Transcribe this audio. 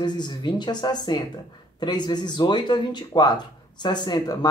Vezes 20 é 60. 3 vezes 8 é 24. 60